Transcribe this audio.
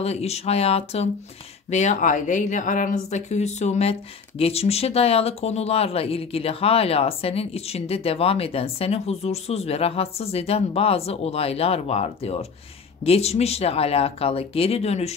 İş hayatın veya aileyle aranızdaki husumet, geçmişe dayalı konularla ilgili hala senin içinde devam eden, seni huzursuz ve rahatsız eden bazı olaylar var diyor. Geçmişle alakalı geri dönüş.